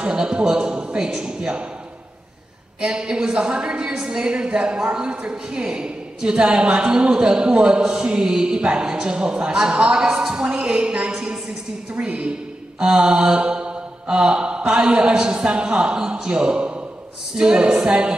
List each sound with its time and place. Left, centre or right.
0.1 s a woman's voice: right
1.0 s mantra: centre
1.4 s a woman's voice: right
2.8 s a woman's voice: right
12.7 s mantra: centre
13.4 s a woman's voice: right